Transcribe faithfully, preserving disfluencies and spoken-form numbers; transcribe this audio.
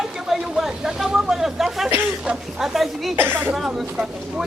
Воевать. За кого воевать? За фашистов. Отозвите, пожалуйста.